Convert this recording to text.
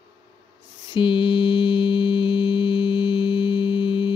Si.